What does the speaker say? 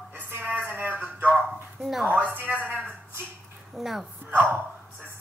Is Tina the name of the dog? No. No. Is Tina the name of the chicken? No. No. So it's